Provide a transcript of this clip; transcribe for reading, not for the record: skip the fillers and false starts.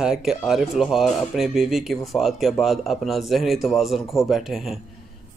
है कि आरिफ लोहार अपनी बीवी की वफ़ात के बाद अपना ज़हनी तवाज़ुन खो बैठे हैं।